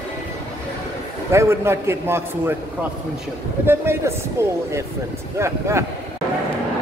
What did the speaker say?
They would not get marks for work craftsmanship, but they made a small effort.